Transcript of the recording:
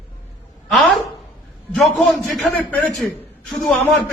আর যখন যেখানে পেরেছে শুধু আমার।